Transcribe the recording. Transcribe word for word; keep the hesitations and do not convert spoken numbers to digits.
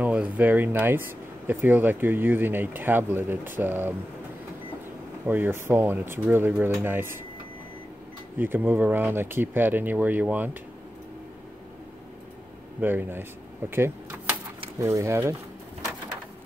Is very nice. It feels like you're using a tablet. It's um, or your phone. It's really, really nice. You can move around the keypad anywhere you want. Very nice. Okay, here we have it.